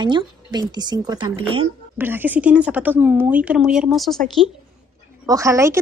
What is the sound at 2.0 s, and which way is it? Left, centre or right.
A woman's voice, centre.